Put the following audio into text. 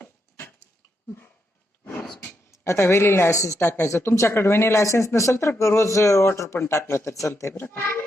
आता vanilla essence टाकायचं. तुमच्याकडे व्हॅनिला एसेन्स नसेल तर रोज वॉटर पण टाकलं तर चालतंय बरं का.